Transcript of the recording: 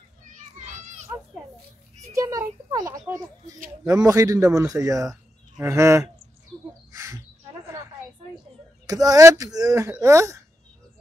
እሞ ኺድ እንደሞ ንኽእያ።